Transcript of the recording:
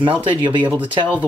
Melted, you'll be able to tell the